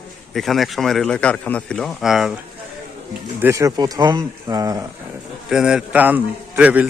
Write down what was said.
এখানে একসময় রেলের কারখানা ছিল, আর দেশের প্রথম ট্রেনের টার্ন টেবিল।